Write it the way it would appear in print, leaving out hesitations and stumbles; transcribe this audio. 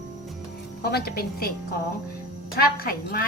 เพราะมันจะเป็นเศษของคราบไขมัน